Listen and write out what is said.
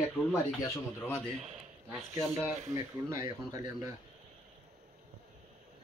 মেকরুল মারি গিয়া সমুদ্র মাঝে। আজকে আমরা মেকরুল নাই, এখন খালি আমরা।